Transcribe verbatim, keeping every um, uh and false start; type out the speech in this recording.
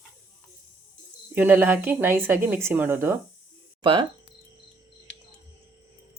ಇವನ್ನೆಲ್ಲ ಹಾಕಿ ನೈಸಾಗಿ ಮಿಕ್ಸಿ ಮಾಡೋದು. ತುಪ್ಪ.